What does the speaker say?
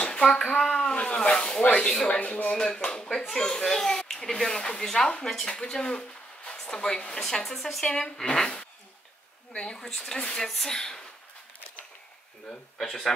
Пока! Ой, все, он это укатил, да. Ребенок убежал, значит, будем с тобой прощаться со всеми. Да, не хочет раздеться. Да. А что, сам?